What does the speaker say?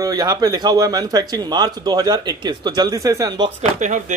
यहाँ पे लिखा हुआ है मैन्युफैक्चरिंग मार्च 2021। तो जल्दी से इसे अनबॉक्स करते हैं और